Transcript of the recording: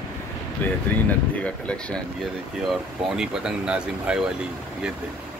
बेहतरीन अद्धी का कलेक्शन ये देखिए। और पौनी पतंग नाजिम भाई वाली, ये देखिए।